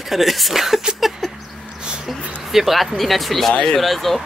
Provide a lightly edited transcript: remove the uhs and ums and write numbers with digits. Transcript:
Keine ist. Wir braten die natürlich nicht oder so.